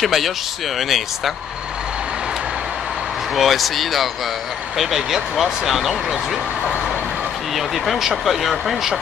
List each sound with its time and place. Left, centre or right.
0.0 s speech: centre
3.3 s speech: centre
7.5 s speech: centre